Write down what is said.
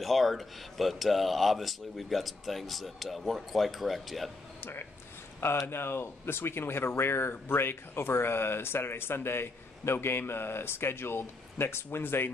Hard, but obviously we've got some things that weren't quite correct yet. All right. Now, this weekend we have a rare break over Saturday, Sunday. No game scheduled. Next Wednesday.